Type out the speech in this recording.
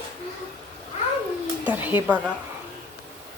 तर हे बघा.